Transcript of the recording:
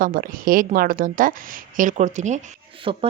ಸಾಂಬಾರು ಹೇಗೆ ಮಾಡೋದು ಅಂತ ಹೇಳ್ಕೊಡ್ತೀನಿ. ಸೊಪ್ಪನ್ನು.